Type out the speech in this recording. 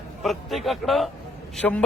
प्रत्येकाकडं 100.